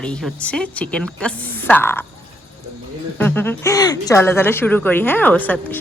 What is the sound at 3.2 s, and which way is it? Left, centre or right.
A woman's voice, centre.